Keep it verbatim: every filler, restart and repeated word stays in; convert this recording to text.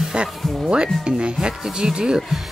Effect. What in the heck did you do?